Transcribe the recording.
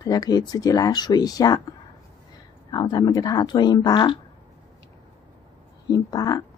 大家可以自己来数一下。然后咱们给它做引拔，引拔。